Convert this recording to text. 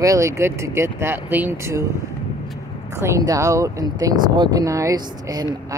Really good to get that lean-to cleaned out and things organized, and